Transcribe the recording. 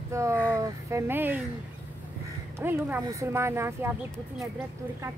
Femei în lumea musulmană am fi avut puține drepturi ca